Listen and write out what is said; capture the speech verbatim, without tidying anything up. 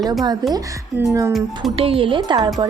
ভালোভাবে ফুটে গেলে তারপরে।